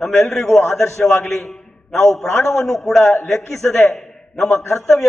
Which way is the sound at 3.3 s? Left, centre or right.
Left.